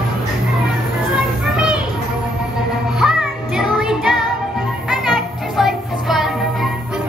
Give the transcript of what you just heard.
Time for me! Hi, diddly dum! An actor's life is fun. With